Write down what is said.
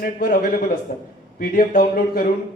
इंटरनेटवर अवेलेबल असतात. PDF download करून.